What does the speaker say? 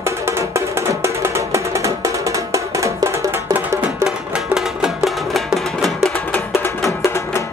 (no speech)